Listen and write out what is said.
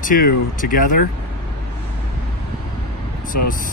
2 together. So